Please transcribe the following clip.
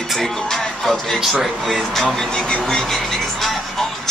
Take a fuck that track where it's dumb and nigga weak.